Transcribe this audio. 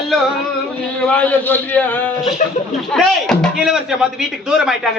வாயில சொல்றியா? டேய், இளவரசி அம்மா வந்து வீட்டுக்கு தூரம் ஆயிட்டாங்க.